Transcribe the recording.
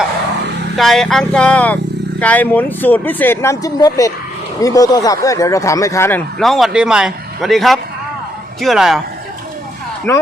ไก่อังกอร์ไก่หมุนสูตรพิเศษน้ำจิ้มรสเด็ด มีเบอร์โทรศัพท์ด้วยเดี๋ยวเราถามแม่ค้าหน่อยน้องหวัดดีใหม่สวัสดีครับ ชื่ออะไรอ่ะ น้อง